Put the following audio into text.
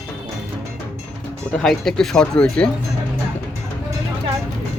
ওটার হাইটটা একটু শর্ট রয়েছে।